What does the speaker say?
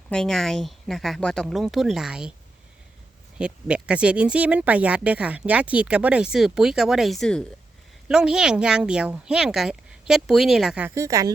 ง่ายๆนะคะบ่ต้องลงทุนหลาย เฮ็ดแบบเกษตรอินทรีย์มันประหยัดเด้อค่ะยาฉีดก็บ่ได้ซื้อปุ๋ยก็บ่ได้ซื้อ ลงแห้งอย่างเดียว แห้งก็เฮ็ดปุ๋ยนี่แหละค่ะ คือการ